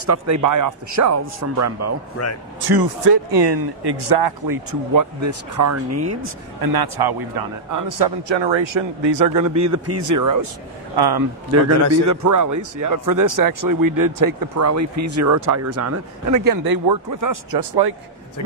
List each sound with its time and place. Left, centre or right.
0.0 s speech: right
2.6 s speech: right
4.6 s speech: right
6.6 s a man's voice: right
8.3 s speech: right
9.6 s speech: right
11.0 s a man's voice: right
11.9 s speech: right